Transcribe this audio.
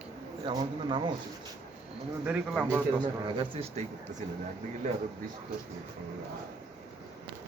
আমার কিন্তু নামা উচিত, আমরা কিন্তু দেরি করলে আমরা 10 আগার চেষ্টাই করতেছি না, আগতে গেলে আরো 20-10 মিনিট সময় লাগবে।